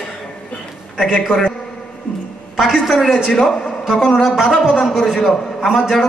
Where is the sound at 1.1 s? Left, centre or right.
Left.